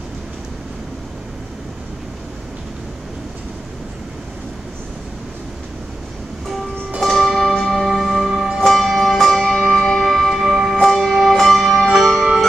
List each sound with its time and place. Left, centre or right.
7.1 s music: centre
8.5 s music: centre
9.8 s music: centre
10.0 s music: centre
10.3 s music: centre